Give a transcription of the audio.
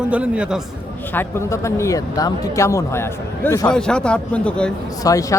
হলে নিয়ে আছে। 60 পর্যন্ত আপনার নিয়ে। দাম কি কেমন হয় আসলে? এই 6, 7, 8 পর্যন্ত কয়। 6, 7।